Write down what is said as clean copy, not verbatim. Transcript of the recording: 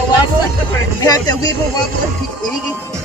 Wobble. You have to weeble wobble.